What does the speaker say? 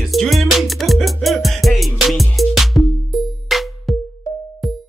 You hear me? Amen.